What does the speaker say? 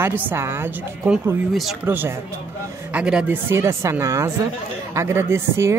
Saad, que concluiu este projeto. Agradecer a Sanasa, agradecer